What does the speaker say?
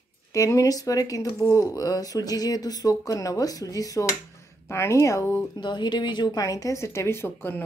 10 minutes ପରେ କିନ୍ତୁ ସୁଜି ଯେହେତୁ ସୋକ୍ କରିନେବ, ସୁଜି ପାଣି ଆଉ ଦହିରେ ବି ଯେଉଁ ପାଣି ଥାଏ ସେଟା ବି ସୋକ୍ କରିନେବ।